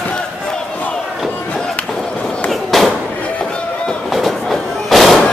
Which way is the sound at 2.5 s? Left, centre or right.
Centre.